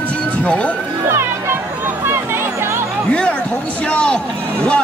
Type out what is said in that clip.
金球，与尔同销。